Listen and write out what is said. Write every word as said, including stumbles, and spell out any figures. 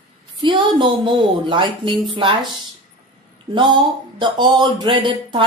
Fear no more lightning flash, nor the all dreaded thunder.